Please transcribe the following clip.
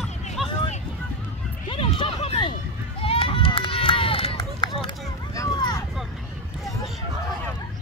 Get it, jump on it.